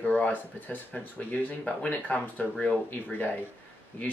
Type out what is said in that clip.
The participants were using, but when it comes to real everyday use.